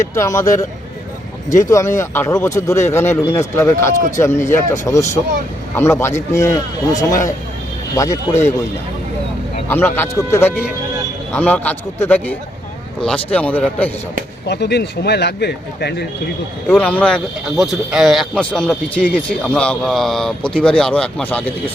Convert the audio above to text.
বাজেটটা আমাদের, যেহেতু আমি 18 বছর ধরে এখানে লুমিনাস ক্লাবের কাজ করছি, আমি নিজে একটা সদস্য। আমরা বাজেট নিয়ে কোনো সময় বাজেট করে এগোই না, আমরা কাজ করতে থাকি, লাস্টে আমাদের একটা হিসাব হয়। কতদিন সময় লাগবে এই প্যান্ডেল তৈরি করতে? এবং আমরা এক বছর এক মাস আমরা পিছিয়ে গেছি। আমরা প্রতিবারই আরও এক মাস আগে থেকে।